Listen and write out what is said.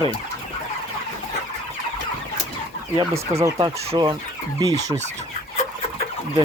Я би сказав так, що більшість.